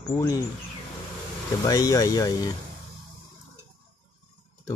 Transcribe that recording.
ปูนี่จะใบย่อยๆ เนี่ย